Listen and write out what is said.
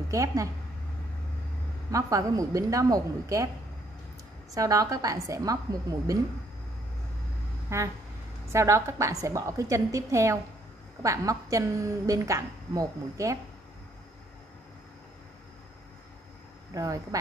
Kép này, móc vào cái mũi bính đó một mũi kép, sau đó các bạn sẽ móc một mũi bính ha. Sau đó các bạn sẽ bỏ cái chân tiếp theo, các bạn móc chân bên cạnh một mũi kép, rồi các bạn.